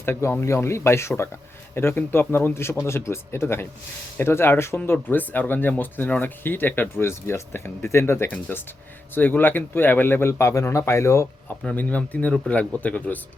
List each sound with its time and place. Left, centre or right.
0.0 s speech: left
4.9 s speech: left
8.3 s speech: left
11.7 s a man's voice: left